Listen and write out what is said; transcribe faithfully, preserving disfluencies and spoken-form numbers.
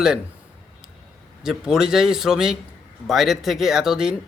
বললেন যে পরিযায়ী শ্রমিক বাইরের থেকে এতদিন।